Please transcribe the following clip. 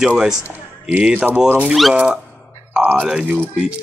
Guys. Kita borong juga. Ada Yupi.